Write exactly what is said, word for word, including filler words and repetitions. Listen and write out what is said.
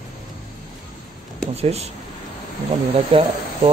Entonces, vamos a mirar acá toda.